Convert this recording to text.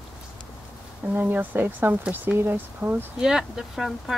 And then you'll save some for seed, I suppose? Yeah, the front part.